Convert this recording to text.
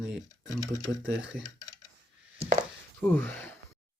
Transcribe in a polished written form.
МППТхи. Фух.